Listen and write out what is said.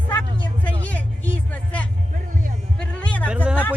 Сатанів це є дійсно, це перлина. Перлина. Це